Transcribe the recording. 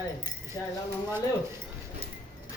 ใช่ รับรางวัลเร็ว